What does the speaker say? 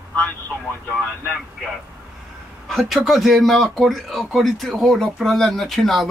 Hányszor mondjam el, nem kell. Hát csak azért, mert akkor itt holnapra lenne csinálva.